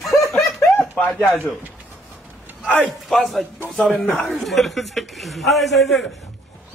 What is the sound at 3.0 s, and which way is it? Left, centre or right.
A man's voice, centre.